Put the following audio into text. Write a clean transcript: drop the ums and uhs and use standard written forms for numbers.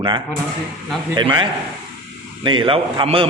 นะ เพราะน้ำทิ้ง เห็นไหม นี่แล้ว timer